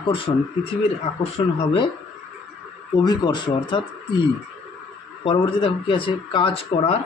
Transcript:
আকর্ষণ, পৃথিবীর আকর্ষণ হবে অভিকর্ষ, অর্থাৎ ই। পরবর্তী দেখো কি আছে, কাজ করার।